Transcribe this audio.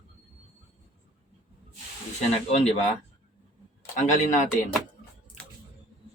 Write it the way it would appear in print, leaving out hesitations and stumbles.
Hindi siya nag-on, di ba? Tanggalin natin.